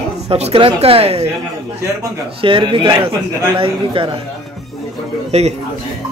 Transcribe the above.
Subscribe काय, share पण करा. शेअर बी करा, लाईक बी करा. ठीक आहे.